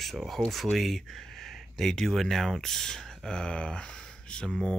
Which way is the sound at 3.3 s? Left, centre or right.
Left.